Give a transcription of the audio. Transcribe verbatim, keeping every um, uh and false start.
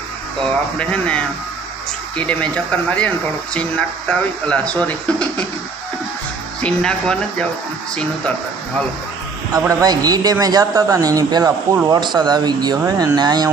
તો આપણે છે ને કીડે મેં ચક્કર મારીએ ને થોડુંક સીન નાખતા આવી, અલા સોરી, સીન નાખવા નથી જાવ, સીન ઉતારતા. હાલો, આપણે ભાઈ ઘી ડેમે જતા હતા ને એની પહેલાં ફૂલ વરસાદ આવી ગયો હોય અને અહીંયા.